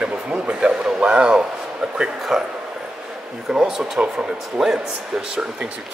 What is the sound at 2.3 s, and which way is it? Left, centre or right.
Speech, centre.